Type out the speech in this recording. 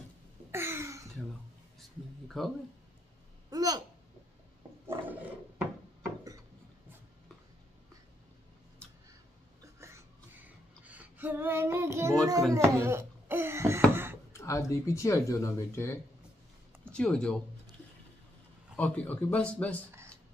चलो इसमें ये खाओगे? नहीं। बहुत क्रंची है। आदि पीछे हट जाओ ना बेटे, पीछे हो जाओ। ओके ओके, बस बस।